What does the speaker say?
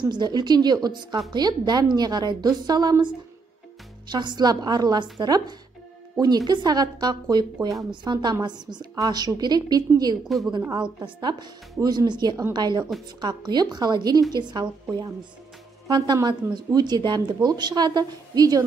Үлкендеу ыдысқа құйып, дәміне қарай тұз саламыз. Жақсылап араластырып, 12 сағатқа қойып қоямыз. Фантомасымыз ашу керек. Бетіндегі көбігін алып тастап, өзімізге ыңғайлы ыдысқа құйып, холодильникке салып қоямыз. Фантомасымыз өте дәмді болып шығады. Видео.